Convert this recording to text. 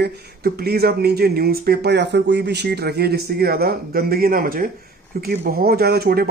तो प्लीज़ आप नीचे न्यूज़पेपर या फिर कोई भी शीट रखिए जिससे कि ज़्यादा गंदगी ना मचे, क्योंकि बहुत ज़्यादा छोटे।